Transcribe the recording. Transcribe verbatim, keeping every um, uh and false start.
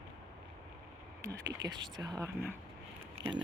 Наскільки ж це гарно. Я не